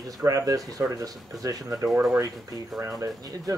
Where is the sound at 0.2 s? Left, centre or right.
Right.